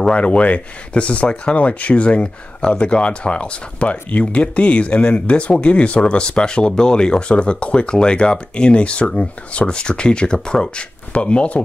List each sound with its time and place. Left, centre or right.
0.0 s speech: left